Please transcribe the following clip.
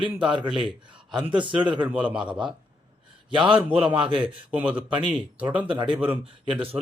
மொழிந்தார்களே, அந்த சீடர்கள் மூலமாகவா? யார் மூலமாக உமது பணி தொடர்ந்து நடைபெறும் என்று?